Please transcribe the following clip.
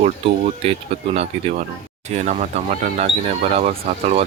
પડતું તેજપત્તું નાખી દેવાનું. પછી એનામાં ટમાટર નાખીને બરાબર સાતળવા.